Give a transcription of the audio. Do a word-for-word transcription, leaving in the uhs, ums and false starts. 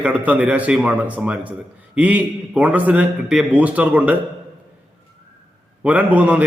കടുത്ത നിരാശയുമാണ് സമ്മാനിച്ചത്. ഈ കോൺഗ്രസിന് കിട്ടിയ ബൂസ്റ്റർ കൊണ്ട് വരാൻ പോകുന്ന.